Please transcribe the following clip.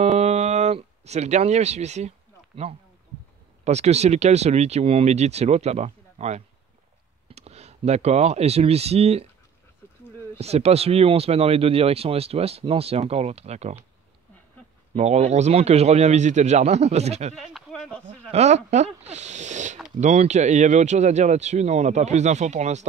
C'est le dernier celui-ci? Non. Parce que c'est lequel, celui où on médite? C'est l'autre là-bas. Ouais. D'accord. Et celui-ci, c'est pas celui où on se met dans les deux directions est-ouest? Non, c'est encore l'autre. D'accord. Bon, heureusement que je reviens visiter le jardin. Parce que... Il y a plein de coins dans ce jardin. Donc, il y avait autre chose à dire là-dessus? Non, on n'a pas plus d'infos pour l'instant.